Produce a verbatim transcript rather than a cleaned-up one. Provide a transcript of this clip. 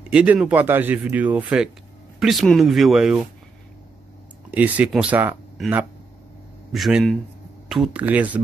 Ede nou pataje videyo, fè plis moun rive wè yo. E se konsa n ap jwenn tout rès.